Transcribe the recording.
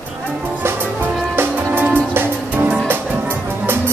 (no speech)